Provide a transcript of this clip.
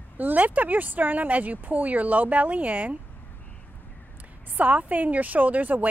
Lift up your sternum as you pull your low belly in. Soften your shoulders away.